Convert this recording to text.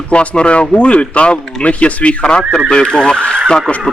Класно реагують, та в них є свій характер, до якого також.